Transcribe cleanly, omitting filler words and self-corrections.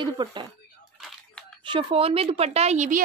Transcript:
दुपट्टा chiffon में दुपट्टा, ये भी।